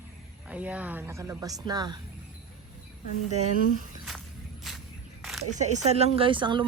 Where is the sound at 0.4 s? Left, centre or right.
Centre.